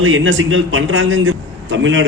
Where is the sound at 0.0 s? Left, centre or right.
Right.